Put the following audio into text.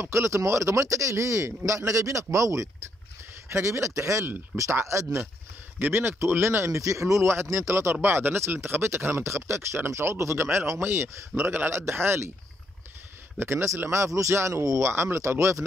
قلة الموارد. امال انت جاي ليه؟ ده إحنا جايبينك مورد، إحنا جايبينك تحل مش تعقدنا، جايبينك تقول لنا ان في حلول 1 2 3 4. ده الناس اللي انتخبتك، أنا ما انتخبتكش، أنا مش عضو في الجمعية العمومية، أنا راجل على قد حالي. لكن الناس اللي معاها فلوس يعني وعملت عضوية في.